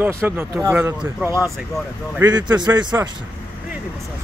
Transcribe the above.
Dosadno to gledate. Prolaze gore, dole. Vidite sve i svašta. Vidimo svašta.